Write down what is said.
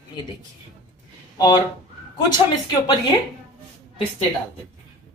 ये देखिए, और कुछ हम इसके ऊपर ये पिस्ते डाल देते हैं।